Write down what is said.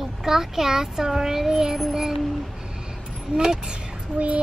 Got gas already, and then next we